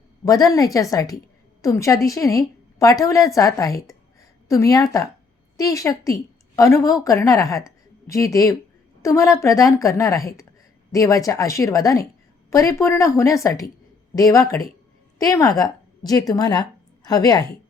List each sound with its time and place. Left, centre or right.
0.3 s a woman's voice: centre